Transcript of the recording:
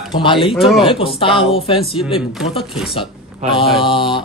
同埋你作為一個 Star Wars fans，你唔覺得其實啊？